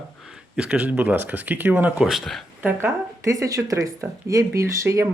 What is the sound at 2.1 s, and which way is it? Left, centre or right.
Speech, centre.